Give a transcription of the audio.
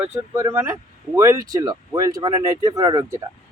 প্রচুর পরিমাণে ওয়েল ছিল, ওয়েল মানে নেতিয়ে পড়া রোগ যেটা।